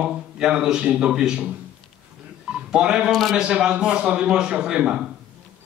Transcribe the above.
Για να το συνειδητοποιήσουμε. Πορεύομαι με σεβασμό στο δημόσιο χρήμα.